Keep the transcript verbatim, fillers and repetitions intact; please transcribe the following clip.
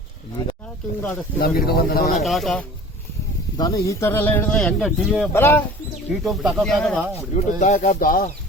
ಯಾಕೆ ಹಿಂಗ್ ಆಡಿಸ್ತೀರ? ಕೆಳಕ ದನ ಈ ತರ ಎಲ್ಲ ಹಿಡಿದ್ರೆ ಹೆಂಗ ಟಿವಿ ಯೂಟ್ಯೂಬ್ ತಗೋಕಾಗದ? ಯೂಟ್ಯೂಬ್ ತಾಯಕಾದ್ದ.